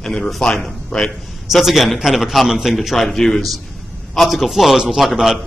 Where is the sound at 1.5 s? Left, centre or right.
Centre.